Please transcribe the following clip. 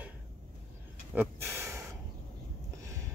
Hop.